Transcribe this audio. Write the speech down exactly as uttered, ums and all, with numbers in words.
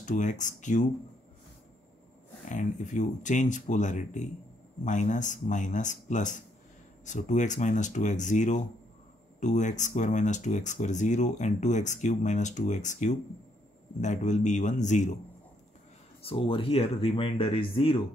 two x cube, and if you change polarity, minus minus plus, so two x minus two x zero, two x square minus two x square zero, and two x cube minus two x cube, that will be even zero. So over here remainder is zero.